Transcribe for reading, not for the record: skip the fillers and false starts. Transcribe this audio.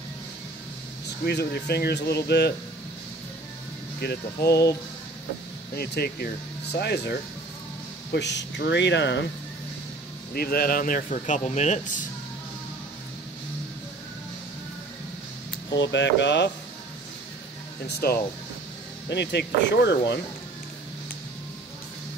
Squeeze it with your fingers a little bit, get it to hold. Then you take your sizer, push straight on, leave that on there for a couple minutes, pull it back off, installed. Then you take the shorter one,